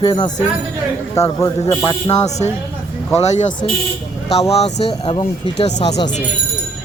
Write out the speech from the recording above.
Pen আছে, তারপর যে বাটনা আছে, কড়াই আছে, তাওয়া আছে এবং ফিটের ছাঁচ আছে।